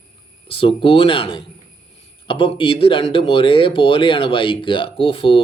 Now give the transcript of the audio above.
സുക്കൂനാണ്. അപ്പം ഇത് രണ്ടും ഒരേപോലെയാണ് വായിക്കുക. കുഫു.